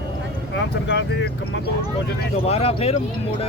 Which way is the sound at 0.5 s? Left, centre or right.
Left.